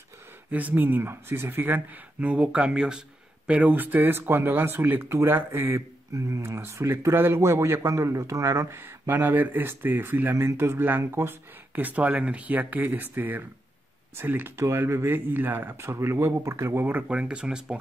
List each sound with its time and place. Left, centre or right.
0.5 s speech: centre
2.1 s speech: centre; by 5.8 s right
5.8 s speech: right; by 17.7 s centre